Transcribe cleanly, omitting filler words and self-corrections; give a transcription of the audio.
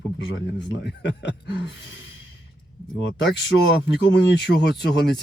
Побажання, не знаю. От, так що нікому нічого цього не.